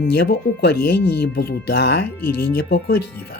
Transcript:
Не во укорении блуда или непокорива.